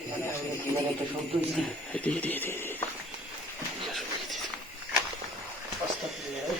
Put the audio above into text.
কি জানি একটা শব্দ হইছে। এদিকে, এদিকে, এদিকে, এদিকে। এদিকে আসো, এদিকে, এদিকে। আস্তাগফিরুল্লাহ।